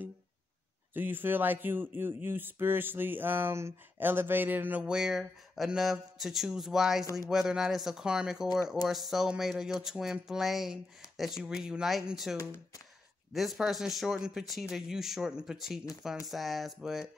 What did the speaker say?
Do you feel like you spiritually elevated and aware enough to choose wisely whether or not it's a karmic or a soulmate or your twin flame that you reuniting to? This person short and petite or you short and petite and fun size, but